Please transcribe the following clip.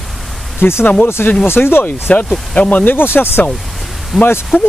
Que esse namoro seja de vocês dois, certo? É uma negociação. Mas como